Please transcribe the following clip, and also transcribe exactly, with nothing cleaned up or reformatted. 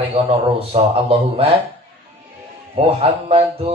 Ngono rasa. Allahumma Muhammadu.